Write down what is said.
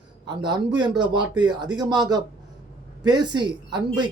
அந்த அன்பு என்ற வார்த்தையை அதிகமாக பேசி அன்பை.